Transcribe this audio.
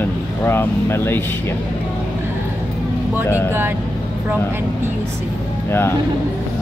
From Malaysia. Bodyguard from NTUC. Yeah.